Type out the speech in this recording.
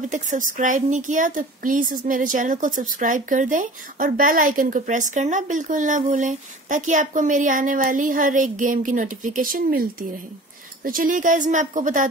अभी तक सब्सक्राइब नहीं किया तो प्लीज उस मेरे चैनल को सब्सक्राइब कर दें और बेल आइकन को प्रेस करना बिल्कुल ना भूलें, ताकि आपको मेरी आने वाली हर एक गेम की नोटिफिकेशन मिलती रहे। तो चलिए गाइज, मैं आपको बता